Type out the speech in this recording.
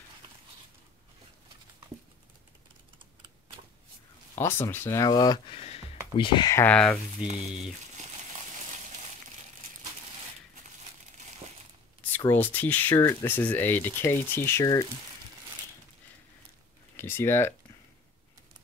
Awesome. So now we have the Skrulls t-shirt. This is a Decay t-shirt. Can you see that?